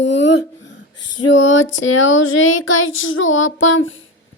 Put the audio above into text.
Все, це вже якась жопа.